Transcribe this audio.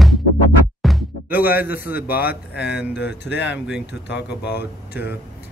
Hello guys, this is Ibad, and today I'm going to talk about